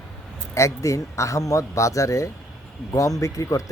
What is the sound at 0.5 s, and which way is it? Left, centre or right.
Speech, left.